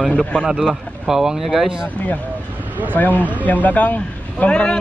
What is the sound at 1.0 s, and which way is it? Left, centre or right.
Speech, centre.